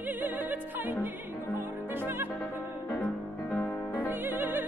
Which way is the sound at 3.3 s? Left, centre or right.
Left.